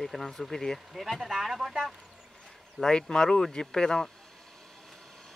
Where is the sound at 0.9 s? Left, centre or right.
Centre.